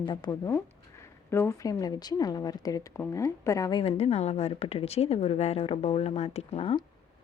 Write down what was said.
இருந்தால் போதும். லோ ஃப்ளேமில் வச்சு நல்லா வறுத்து எடுத்துக்கோங்க. இப்போ ரவை வந்து நல்லா வறுப்பட்டுடுச்சு. இதை ஒரு வேறு ஒரு பவுலில் மாற்றிக்கலாம்.